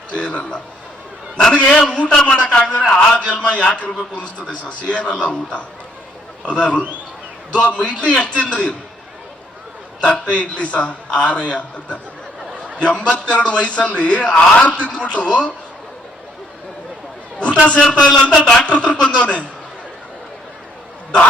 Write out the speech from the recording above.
ಸೇರಲ್ಲ. ನನಗೆ ಊಟ ಮಾಡಕ್ಕಾಗದ್ರೆ ಆ ಜನ್ಮ ಯಾಕಿರ್ಬೇಕು ಅನಿಸ್ತದೆ ಸರ್. ಸೇರಲ್ಲ ಊಟ. ಹೌದಾ? ಇಡ್ಲಿ ಎಷ್ಟು ತಿಂದ್ರಿ? ತಟ್ಟೆ ಇಡ್ಲಿ ಸಹ ಆರೆಯ ಅಂತ. 82 ವಯಸ್ಸಲ್ಲಿ ಆರು ತಿಂದ್ಬಿಟ್ಟು ಊಟ ಸೇರ್ತಾ ಇಲ್ಲ ಅಂತ ಡಾಕ್ಟರ್ ಹತ್ರ ಬಂದವನೆ.